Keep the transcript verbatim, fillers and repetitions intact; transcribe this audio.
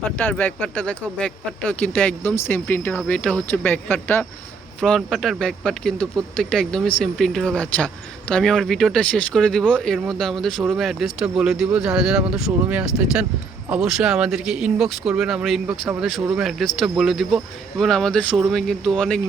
পার্টটা আর ব্যাক পার্টটা দেখো, ব্যাক পার্টটাও কিন্তু একদম সেম প্রিন্টের হবে। এটা হচ্ছে ব্যাক পার্টটা, ফ্রন্ট পার্ট আর ব্যাক পার্ট কিন্তু প্রত্যেকটা একদমই সেম প্রিন্টের হবে। আচ্ছা, তো আমি আমার ভিডিওটা শেষ করে দিব। এর মধ্যে আমাদের শোরুমের অ্যাড্রেসটা বলে দিব। যারা যারা আমাদের শোরুমে আসতে চান অবশ্যই আমাদেরকে ইনবক্স করবেন, আমরা ইনবক্সে আমাদের শোরুমের অ্যাড্রেসটা বলে দিব। এবং আমাদের শোরুমে কিন্তু অনেক।